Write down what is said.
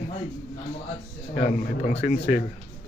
Yan, may pangsinsil.